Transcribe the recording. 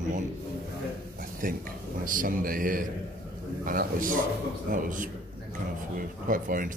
I think, on a Sunday here, and that was kind of, we were quite far into